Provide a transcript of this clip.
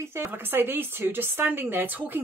Like I say, these two just standing there talking.